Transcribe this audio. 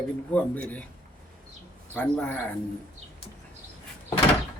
เป็นความเลยเด้ ฝันว่าอัน